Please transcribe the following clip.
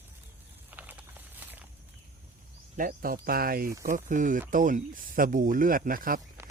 และต่อไปก็คือต้นสบู่เลือดนะครับ